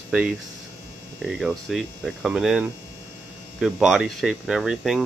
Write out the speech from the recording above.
Face. There you go, see? They're coming in. Good body shape and everything.